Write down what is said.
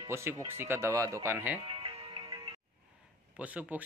पशु पक्षी का दवा दुकान है। पशु पक्षी।